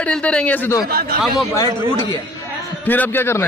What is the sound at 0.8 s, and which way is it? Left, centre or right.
Speech, right.